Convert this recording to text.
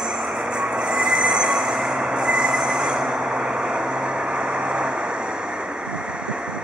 (no speech)